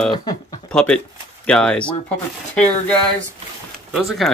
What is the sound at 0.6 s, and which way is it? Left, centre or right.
Speech, centre.